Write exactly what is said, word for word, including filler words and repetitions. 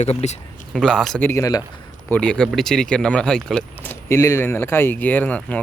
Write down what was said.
ഒക്കെ പിടിച്ച് ഗ്ലാസ്സൊക്കെ ഇരിക്കണല്ല, പൊടിയൊക്കെ പിടിച്ചിരിക്കണ്ട നമ്മുടെ സൈക്കിള്. ഇല്ല ഇല്ല, ഇന്നലെ കൈകിയായിരുന്നു.